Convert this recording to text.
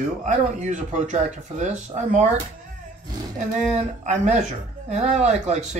I don't use a protractor for this. I mark and then I measure. And I like say